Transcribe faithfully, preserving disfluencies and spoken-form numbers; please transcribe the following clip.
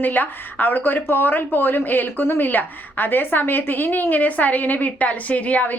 അവൾക്കൊരു പോറൽ പോലും ഏൽക്കുന്നുമില്ല. അതേ സമയത്ത് ഇനി ഇങ്ങനെ സരയുനെ വിട്ടാൽ ശരിയാവില്ല.